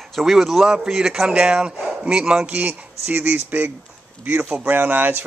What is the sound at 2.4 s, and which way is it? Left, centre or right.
Speech, right.